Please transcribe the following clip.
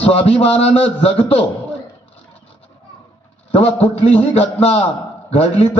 स्वाभिमानानं जगतो तेव्हा कुठलीही घटना घडली.